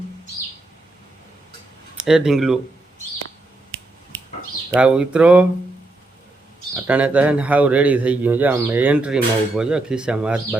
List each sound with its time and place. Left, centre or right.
2.0 s a man's voice: centre
4.7 s a man's voice: centre
6.8 s a man's voice: centre